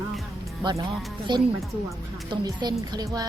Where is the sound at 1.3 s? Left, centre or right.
Centre.